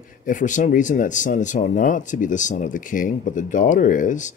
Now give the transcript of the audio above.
If for some reason that son is found not to be the son of the king, but the daughter is,